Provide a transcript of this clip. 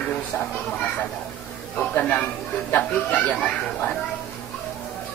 Sa atong mga sala. O kanang dapit na iyang atuan.